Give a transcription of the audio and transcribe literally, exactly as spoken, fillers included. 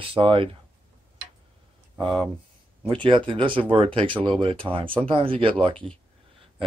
Side. Um, what you have to, this is where it takes a little bit of time. Sometimes you get lucky.